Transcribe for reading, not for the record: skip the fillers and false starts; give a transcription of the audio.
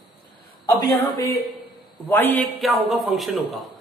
अब यहां पे y एक क्या होगा, फंक्शन होगा।